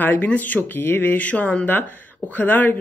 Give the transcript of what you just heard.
Kalbiniz çok iyi ve şu anda o kadar